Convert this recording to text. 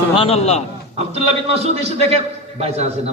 সুবহানাল্লাহ। আব্দুল্লাহ বিন মাসউদ এসে দেখে বাইচা আছে না।